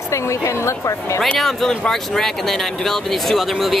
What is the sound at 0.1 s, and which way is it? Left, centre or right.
A woman's voice, left.